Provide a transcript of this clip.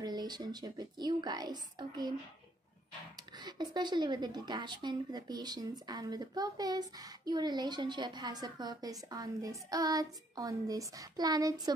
Relationship with you guys, okay? Especially with the detachment, with the patience, and with the purpose. Your relationship has a purpose on this earth, on this planet. So